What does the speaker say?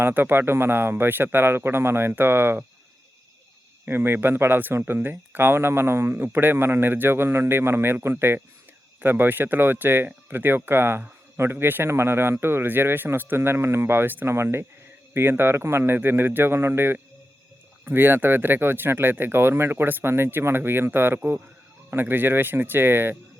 మనతో పాటు మన భవిష్యత్ తరాలు కూడా మనం ఎంతో ఇబ్బంది పడాల్సి ఉంటుంది. కావున మనం ఇప్పుడే మన నిరుద్యోగుల నుండి మనం మేల్కొంటే భవిష్యత్తులో వచ్చే ప్రతి ఒక్క నోటిఫికేషన్ మన అంటూ రిజర్వేషన్ వస్తుందని మనం భావిస్తున్నామండి. వీలంతవరకు మన నిరుద్యోగం నుండి వీలంత వ్యతిరేకత వచ్చినట్లయితే గవర్నమెంట్ కూడా స్పందించి మనకు వీలంత వరకు మనకు రిజర్వేషన్ ఇచ్చే.